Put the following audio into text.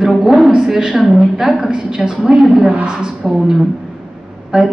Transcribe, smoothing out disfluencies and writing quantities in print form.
По-другому, совершенно не так, как сейчас мы ее для вас исполним.